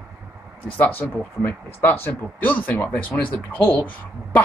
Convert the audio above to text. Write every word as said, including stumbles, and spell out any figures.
It's that simple for me. It's that simple. The other thing about this one is the hull